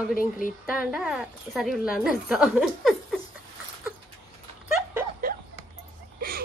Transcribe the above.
ಎಂಕ್ಲು ಇತ್ತಾಂಡ ಸರಿ ಇಲ್ಲ ಅಂತ ಅರ್ಥ.